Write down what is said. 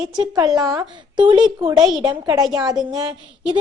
பேச்சுக்கெல்லாம் துளி கூட இடம் கிடையாதுங்க. இது.